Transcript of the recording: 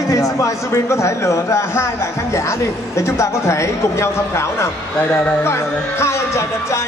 Thì xin mời Soobin có thể lựa ra hai bạn khán giả đi để chúng ta có thể cùng nhau tham khảo nào. Đây đây đây. Hai anh chàng đẹp trai.